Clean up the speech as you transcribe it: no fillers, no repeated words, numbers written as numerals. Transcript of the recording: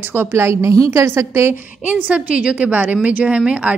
को अप्लाई नहीं कर सकते। इन सब चीज़ों के बारे में जो है हमें।